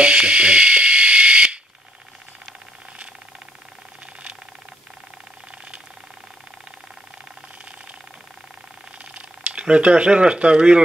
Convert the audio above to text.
Taaksepäin. Kyllä tää sellaista.